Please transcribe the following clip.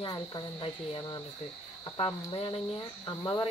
ഞാലിപ്പഴം എന്താ ചെയ്യാന്ന് പറഞ്ഞിട്ട്. അപ്പം അമ്മയാണെങ്കിൽ അമ്മ.